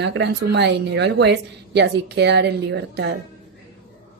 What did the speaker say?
Gran suma de dinero al juez y así quedar en libertad.